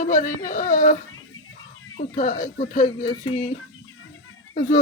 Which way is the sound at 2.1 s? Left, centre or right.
Left.